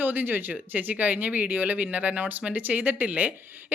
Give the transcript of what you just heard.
ചോദ്യം ചോദിച്ചു, ചേച്ചി കഴിഞ്ഞ വീഡിയോയിൽ വിന്നർ അനൗൺസ്മെൻറ്റ് ചെയ്തിട്ടില്ലേ?